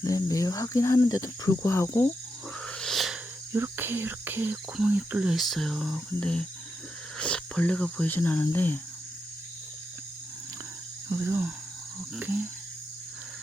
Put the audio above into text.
네, 매일 확인하는데도 불구하고 이렇게 구멍이 뚫려 있어요. 근데 벌레가 보이진 않은데 여기도 이렇게.